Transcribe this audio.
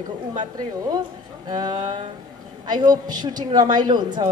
ऊ मात्रै हो। I hope shooting रमाइलो हुन्छ।